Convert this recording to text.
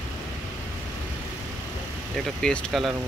এটা paste colour.